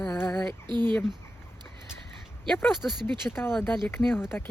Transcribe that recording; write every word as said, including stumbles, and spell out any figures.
І я просто собі читала далі книгу, так.